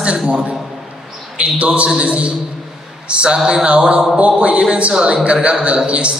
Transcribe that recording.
El borde. Entonces les dijo: saquen ahora un poco y llévenselo al encargado de la fiesta.